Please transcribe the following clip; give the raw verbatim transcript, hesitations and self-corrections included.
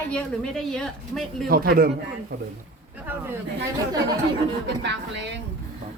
เยอะหรือไม่ได้เยอะไม่ลืม เท่าเท่าเดิมครับเท่าเดิมครับ ก็เท่าเดิม ใช้ไม่เคยได้ดีเป็นบางแปลง ครับ